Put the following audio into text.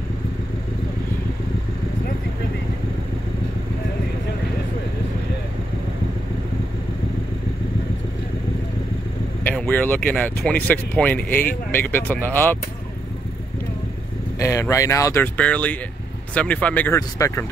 And we are looking at 26.8 megabits on the up. And right now there's barely 75 megahertz of spectrum.